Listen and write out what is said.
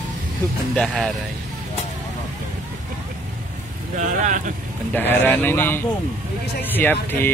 Bendahara. Bendahara ini siap di.